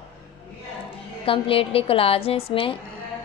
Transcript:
Completely collage है इसमें।